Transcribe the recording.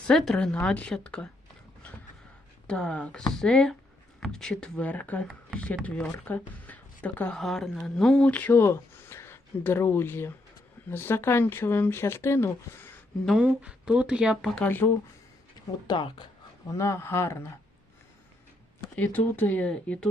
Це 13-ка. Так, це четверка, четверка. Така гарна. Ну що, друзі, заканчиваем частину. Ну, тут я покажу отак. Вона гарна. І тут.